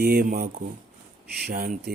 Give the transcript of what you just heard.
మాకు శాంతి.